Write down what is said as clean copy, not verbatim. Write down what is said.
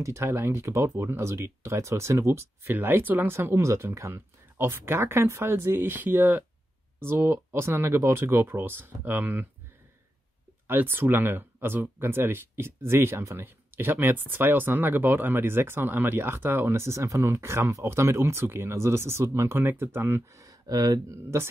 Die Teile eigentlich gebaut wurden, also die 3 Zoll Cinewhoops, vielleicht so langsam umsatteln kann. Auf gar keinen Fall sehe ich hier so auseinandergebaute GoPros. Allzu lange. Also ganz ehrlich, sehe ich einfach nicht. Ich habe mir jetzt zwei auseinandergebaut, einmal die 6er und einmal die 8er, und es ist einfach nur ein Krampf, auch damit umzugehen. Also das ist so, man connectet dann das